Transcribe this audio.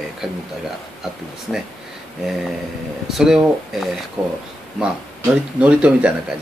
仮の歌があってですね、それを、こうまあ祝詞みたいな感じ。